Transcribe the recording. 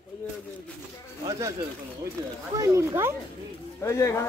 কই নীলগাই? এই যে এখানে।